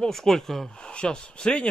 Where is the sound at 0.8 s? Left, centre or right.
Centre.